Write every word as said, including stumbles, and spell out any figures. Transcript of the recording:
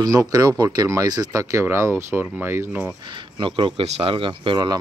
No creo, porque el maíz está quebrado, so el maíz no, no creo que salga, pero a la